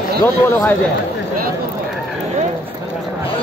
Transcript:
Yotib olib haydang.